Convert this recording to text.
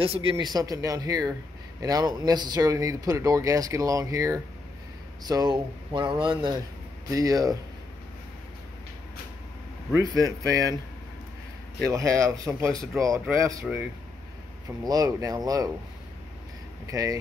This will give me something down here, and I don't necessarily need to put a door gasket along here. So when I run the roof vent fan, it'll have some place to draw a draft through from low down low. Okay.